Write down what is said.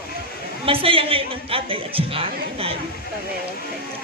Masaya ngayon ang tatay at saka ang inay.